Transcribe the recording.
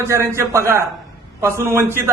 कर्मचाऱ्यांचे पगार पासून वंचित.